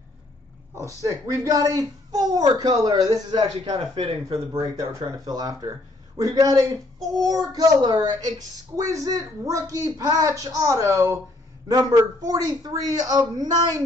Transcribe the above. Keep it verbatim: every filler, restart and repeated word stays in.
Oh, sick. We've got a four-color. This is actually kind of fitting for the break that we're trying to fill after. We've got a four-color exquisite rookie patch auto, numbered forty-three of nine.